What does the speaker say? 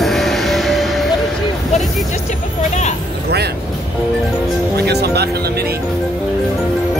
What did you just tip before that? A grand. I guess I'm back on the mini.